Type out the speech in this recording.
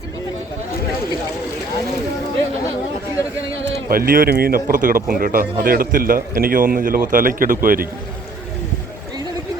വലിയൊരു മീൻ അപ്പുറത്ത് കിടപ്പുണ്ട് കേട്ടോ. അത് എടുത്തില്ല. എനിക്ക് തോന്നുന്നു ചിലപ്പോൾ തലയ്ക്കെടുക്കുമായിരിക്കും.